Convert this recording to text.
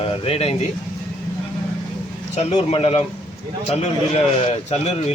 Raid అయింది. చల్లూరు మండలం చల్లూరు.